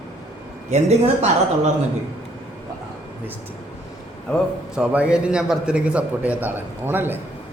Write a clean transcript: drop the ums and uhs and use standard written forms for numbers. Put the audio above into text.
എന്തെങ്കിലും പറ തൊള്ളർന്നിട്ട് ബെസ്റ്റ്. അപ്പോൾ സ്വാഭാവികമായിട്ടും ഞാൻ ബർത്ത്ഡേക്ക് സപ്പോർട്ട് ചെയ്യാത്ത ആളാണ്. ഓണല്ലേ?